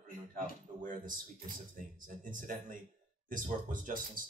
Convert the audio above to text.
Bruno Taut, Beware the Sweetness of Things. And incidentally, this work was just